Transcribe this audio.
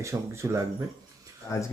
সব কিছু লাগবে। আজকে।